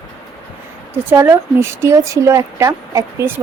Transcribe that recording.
তো চলো, মিষ্টিও ছিল একটা, এক পিস।